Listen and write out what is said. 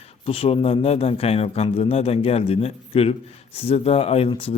Bu sorunların nereden kaynaklandığı, nereden geldiğini görüp size daha ayrıntılı